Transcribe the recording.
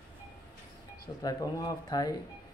So lipoma of thigh.